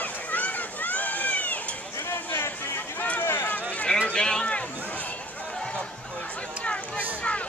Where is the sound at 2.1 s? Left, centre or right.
Left.